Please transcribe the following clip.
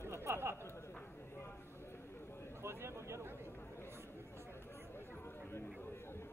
Troisième au galop.